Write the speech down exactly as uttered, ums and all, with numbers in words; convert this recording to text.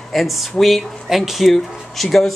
And sweet and cute. She goes